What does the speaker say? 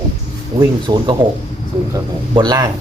วิ่ง0กับ6 0กับ6 บนล่าง